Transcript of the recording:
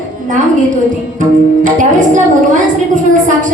नाम घेत होती. त्यावेळेस तिला भगवान श्रीकृष्ण साक्षात.